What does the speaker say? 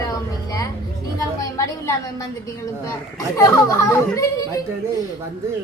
இல்ல, நீங்கள் கொஞ்சம் வடிவில்லாம வந்துட்டீங்க இப்ப. மற்றது வந்து.